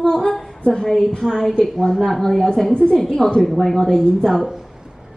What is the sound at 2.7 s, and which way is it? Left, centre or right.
Speech, left.